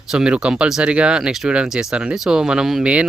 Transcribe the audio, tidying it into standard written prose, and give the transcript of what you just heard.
So మీరు కంపల్సరీగా next video చేస్తారండి. సో మనం మెయిన్.